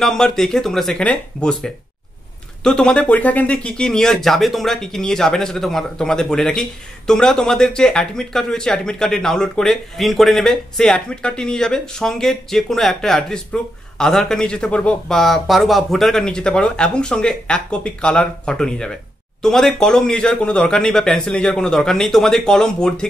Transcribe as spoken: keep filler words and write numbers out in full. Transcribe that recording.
Number দেখে তোমরা সেখানে বসবে। তো তোমাদের পরীক্ষা কেন্দ্রে কি কি নিয়ে যাবে তোমরা, কি কি নিয়ে যাবে না সেটা তোমার তোমাদের বলে রাখি। তোমরা তোমাদের যে অ্যাডমিট কার্ড রয়েছে, অ্যাডমিট কার্ডে ডাউনলোড করে প্রিন্ট করে নেবে, সেই অ্যাডমিট কার্ডটি নিয়ে যাবে। সঙ্গে যে কোনো একটা অ্যাড্রেস প্রুফ, আধার কার্ড নিয়ে যেতে পারবো বা পারো বা ভোটার কার্ড নিয়ে যেতে পারো, এবং সঙ্গে এক copy colour photo নিয়ে যাবে। তোমাদের কলম নিয়ে যাওয়ার কোনো দরকার নেই বা পেন্সিল নিয়ে যাওয়ার কোনো দরকার নেই। তোমাদের কলম বোর্ড থেকে।